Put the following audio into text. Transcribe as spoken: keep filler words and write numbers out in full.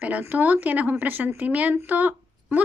Pero tú tienes un presentimiento.